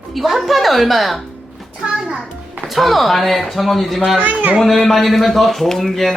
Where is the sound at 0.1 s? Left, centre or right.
Centre.